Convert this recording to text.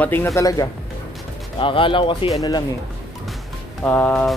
Dumating na talaga. Akala ko kasi ano lang eh.